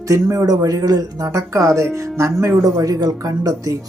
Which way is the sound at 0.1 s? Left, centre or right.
Right.